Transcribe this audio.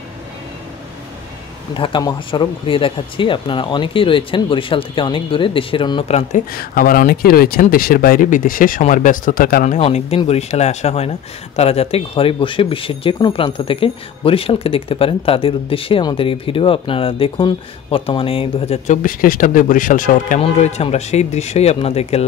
ঢাকা মহাসড়ক ঘুরিয়ে দেখাচ্ছি। আপনারা অনেকেই রয়েছেন বরিশাল থেকে অনেক দূরে, দেশের অন্য প্রান্তে, আবার অনেকেই রয়েছেন দেশের বাইরে, বিদেশে। সময়ের ব্যস্ততার কারণে অনেকদিন বরিশালে আসা হয় না। তারা যাতে ঘরে বসে বিশ্বের যে কোনো প্রান্ত থেকে বরিশালকে দেখতে পারেন, তাদের উদ্দেশ্যে আমাদের এই ভিডিও। আপনারা দেখুন বর্তমানে 2024 খ্রিস্টাব্দে বরিশাল শহর কেমন রয়েছে, আমরা সেই দৃশ্যই আপনাদেরকে।